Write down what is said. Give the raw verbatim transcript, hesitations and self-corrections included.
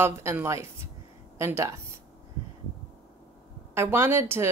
Love and life and death. I wanted to